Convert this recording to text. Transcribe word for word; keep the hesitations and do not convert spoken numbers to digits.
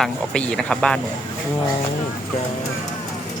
างออกไปอีกนะครับ บ้านหนู นี่ไงแก